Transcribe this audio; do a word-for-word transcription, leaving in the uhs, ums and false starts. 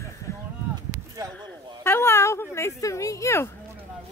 Hello, nice to meet you.